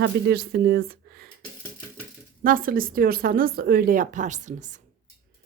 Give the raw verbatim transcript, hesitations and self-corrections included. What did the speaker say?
Yapabilirsiniz. Nasıl istiyorsanız öyle yaparsınız.